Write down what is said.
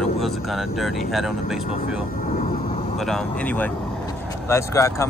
The wheels are kind of dirty. Had it on the baseball field. But anyway, like, subscribe, comment.